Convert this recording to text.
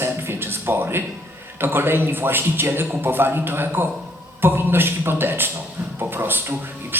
Cerkwie czy zbory, to kolejni właściciele kupowali to jako powinność hipoteczną po prostu i.